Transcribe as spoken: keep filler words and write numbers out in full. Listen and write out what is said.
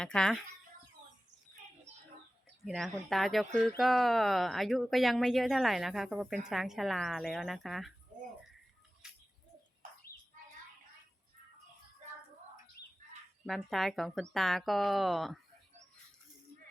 นะคะ นี่นะคุณตาเจ้าคือก็อายุก็ยังไม่เยอะเท่าไหร่นะคะ ก็เป็นช้างชราแล้วนะคะ บ้านท้ายของคุณตาก็